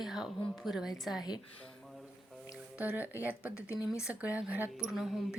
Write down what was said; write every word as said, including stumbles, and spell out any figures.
हा होम फिरवायचा आहे. तर याच पद्धतीने मी सगळ्या घरात पूर्ण होम.